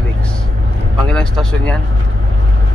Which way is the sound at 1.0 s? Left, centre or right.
Centre.